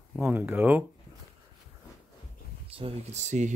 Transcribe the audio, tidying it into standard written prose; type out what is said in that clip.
Long ago. So you can see